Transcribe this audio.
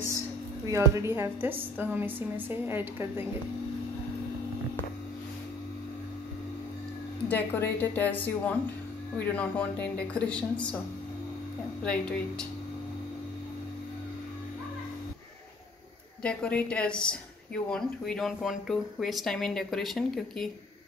We already have this, तो हम इसी में से add कर देंगे। Decorate it as you want. We do not want any decoration, so yeah, ready to eat. Decorate as you want. We don't want to waste time in decoration क्योंकि।